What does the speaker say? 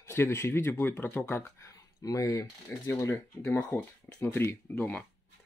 Следующее видео будет про то, как мы сделали дымоход внутри дома.